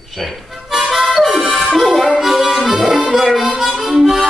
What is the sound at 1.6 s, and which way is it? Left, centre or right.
Music, centre.